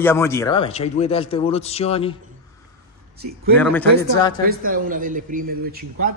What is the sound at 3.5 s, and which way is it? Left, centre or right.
Speech, centre.